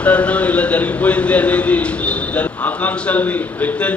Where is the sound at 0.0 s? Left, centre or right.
Centre.